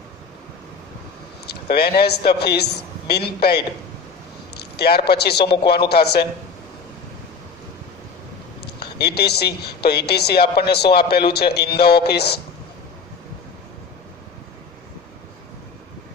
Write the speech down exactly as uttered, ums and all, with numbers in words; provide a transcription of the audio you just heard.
When has the fees been paid? ત્યાર પછી શું મૂકવાનું થશે? ઈટીસી. તો ઈટીસી આપણને શું આપેલું છે? In the office.